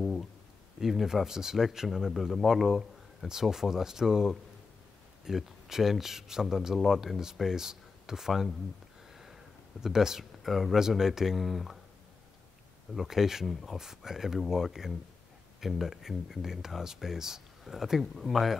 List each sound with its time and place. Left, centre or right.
0.0 s a sound: centre
0.7 s speech: centre
12.9 s speech: centre